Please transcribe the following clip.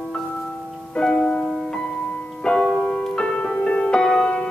(no speech)